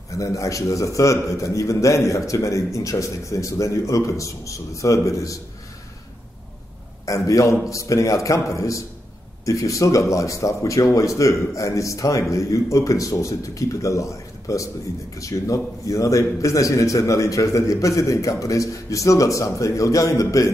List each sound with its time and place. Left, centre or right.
0.1 s a man's voice: left
7.2 s a man's voice: left